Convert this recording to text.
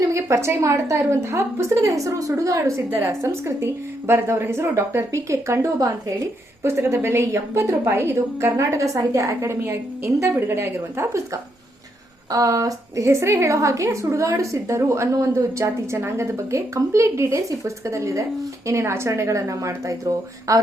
ನಿಮಗೆ ಪರಿಚಯ ಮಾಡ್ತಾ ಇರುವಂತಹ ಪುಸ್ತಕದ ಹೆಸರು ಸುಡುಗಾಡು ಸಿದ್ಧರ ಸಂಸ್ಕೃತಿ. ಬರೆದವರ ಹೆಸರು doctor PK Khandoba ಅಂತ ಹೇಳಿ. ಪುಸ್ತಕದ ಬೆಲೆ 70 ರೂಪಾಯಿ. ಇದು ಕರ್ನಾಟಕ ಸಾಹಿತ್ಯ ಅಕಾಡೆಮಿಯ ಇಂದ ಬಿಡುಗಡೆ ಆಗಿರುವಂತಹ ಪುಸ್ತಕ. ಹೆಸರೇ ಹೇಳೋ ಹಾಗೆ ಸುಡುಗಾಡು ಸಿದ್ಧರು ಅನ್ನೋ ಒಂದು ಜಾತಿ ಜನಾಂಗದ ಬಗ್ಗೆ ಕಂಪ್ಲೀಟ್ ಡೀಟೇಲ್ಸ್ ಈ ಪುಸ್ತಕದಲ್ಲಿದೆ. ಏನೇನು ಆಚರಣೆಗಳನ್ನ ಮಾಡ್ತಾ ಇದ್ರು, ಅವರ.